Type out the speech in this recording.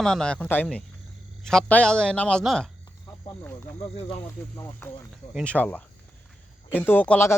না না, এখন টাইম নেই। 7টায় নামাজ না? 56 বাজে, আমরা যে জামাতে নামাজ পড়ানি। ইনশাল্লাহ। কিন্তু ও কলা গাছ।